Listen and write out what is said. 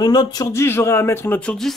Une note sur 10, j'aurais à mettre une note sur 10.